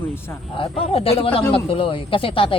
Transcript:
Isa. Ah, para dalawa lang magtuloy. Kasi tatay.